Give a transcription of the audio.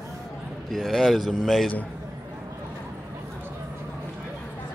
Yeah, that is amazing.